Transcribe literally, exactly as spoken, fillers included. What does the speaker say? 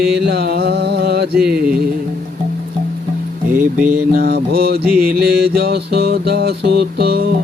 লাজে। এবে না ভজিলে যশোদা সুত।